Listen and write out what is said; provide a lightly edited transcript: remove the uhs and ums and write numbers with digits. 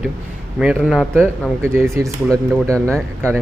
മീറ്ററിനകത്ത് നമുക്ക് J series ബുള്ളറ്റിന്റെ കൂടെ തന്നെ കാര്യങ്ങൾ.